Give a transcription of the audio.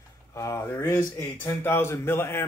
There is a 10,000 milliamp.